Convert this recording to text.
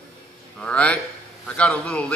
All right, I got a little